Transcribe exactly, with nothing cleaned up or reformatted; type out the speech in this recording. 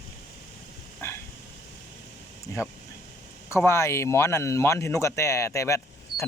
นี่ครับ เขาว่าไอ้หมอนนั่นหมอนที่นกกระแตแต่แวด